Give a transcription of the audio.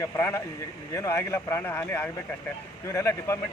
ಪ್ರಾಣ ಏನೂ ಆಗಿಲ್ಲ, ಪ್ರಾಣ ಹಾನಿ ಆಗಬೇಕಷ್ಟೇ. ಇವರೆಲ್ಲ ಡಿಪಾರ್ಟ್ಮೆಂಟ್.